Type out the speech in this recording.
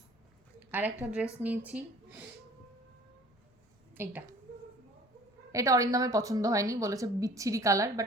আর একটা ড্রেস নিয়েছি, এইটা। এটা অরিন্দমের পছন্দ হয়নি, বলেছে বিচ্ছিরি কালার, বাট।